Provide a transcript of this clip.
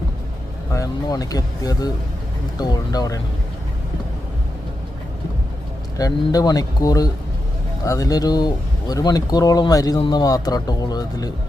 11 മണിക്ക് എത്തിയത് ടോളിന്റെ അവിടെയാണ്. 2 മണിക്കൂർ, അതിലൊരു 1 മണിക്കൂറോളം വരി നിന്ന് മാത്രം ടോൾ ഇതിൽ.